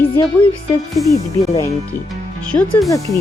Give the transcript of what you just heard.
І з'явився цвіт біленький. Що це за квіт?